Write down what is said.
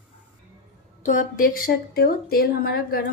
तो आप देख सकते हो तेल हमारा गरम।